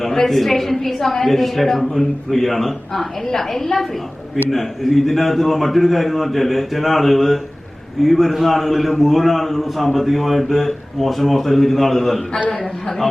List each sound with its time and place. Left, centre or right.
0.0 s a woman's voice: centre
12.5 s a man's voice: left